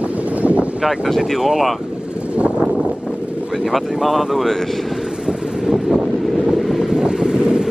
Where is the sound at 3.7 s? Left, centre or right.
Centre.